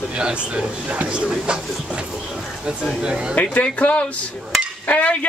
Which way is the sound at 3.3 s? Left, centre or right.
Left.